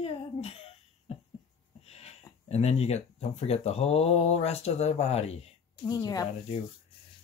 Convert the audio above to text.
End. And then you get, don't forget the whole rest of the body. You got to do.